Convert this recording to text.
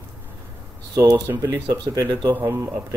so simply सबसे पहले तो हम अपने